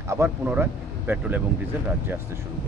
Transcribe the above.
আবার পুনরায় পেট্রোল এবং ডিজেল রাজ্যে আসতে শুরু করবে।